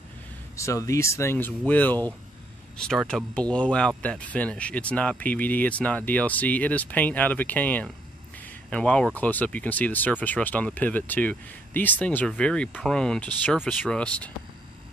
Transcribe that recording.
So these things will start to blow out that finish. It's not PVD, it's not DLC, it is paint out of a can. And while we're close up, you can see the surface rust on the pivot too. These things are very prone to surface rust.